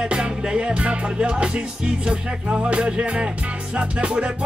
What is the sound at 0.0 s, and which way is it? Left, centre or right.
Music, right.